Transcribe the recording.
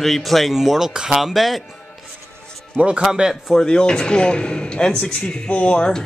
To be playing Mortal Kombat. Mortal Kombat for the old school N64.